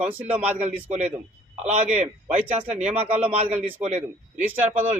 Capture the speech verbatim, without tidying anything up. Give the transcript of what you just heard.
కౌన్సిల్లో మాదిగలు తీసుకోలేదు. అలాగే వైస్ ఛాన్సలర్ నియామకాల్లో మాదిగలు తీసుకోలేదు. రిజిస్ట్రార్ పదవులు.